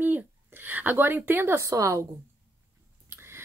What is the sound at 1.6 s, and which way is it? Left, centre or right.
Speech, right.